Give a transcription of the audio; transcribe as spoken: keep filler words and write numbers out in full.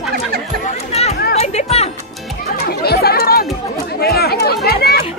Ay, hindi pa! Sa durog! Pwede!